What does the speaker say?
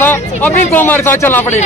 अब इनको हमारे साथ चलना पड़ेगा।